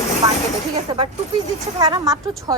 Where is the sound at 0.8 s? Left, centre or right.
Centre.